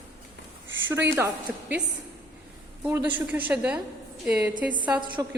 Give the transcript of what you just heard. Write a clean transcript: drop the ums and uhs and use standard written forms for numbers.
Şurayı da attık biz. Burada şu köşede tesisatı çok